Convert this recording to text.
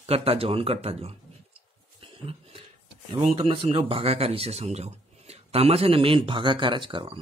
કરતા જવાનું, કરતા જવાનું. હવે હું તમને સમજાવું, ભાગાકાર વિશે સમજાવું. તો આમાં છે ને મેઇન ભાગાકાર જ કરવાનો.